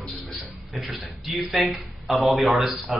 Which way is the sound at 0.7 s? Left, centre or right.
Centre.